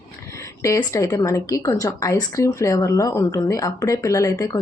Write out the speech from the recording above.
Taste అయితే మనకి కొంచెం ఐస్ క్రీమ్ ఫ్లేవర్లో ఉంటుంది. అప్పుడే పిల్లలైతే.